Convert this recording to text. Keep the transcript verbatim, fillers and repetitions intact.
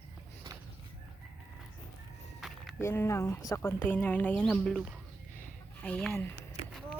Yan lang sa container na yan na blue. Ayan.